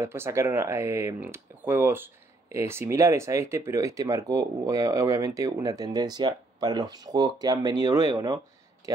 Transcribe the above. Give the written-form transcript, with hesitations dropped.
Después sacaron juegos similares a este, pero este marcó obviamente una tendencia para los juegos que han venido luego, ¿no?